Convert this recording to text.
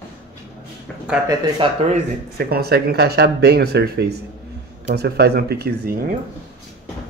O catéter 14, você consegue encaixar bem o Surface. Então você faz um piquezinho.